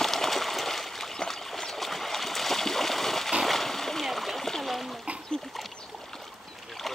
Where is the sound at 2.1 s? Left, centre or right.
Centre.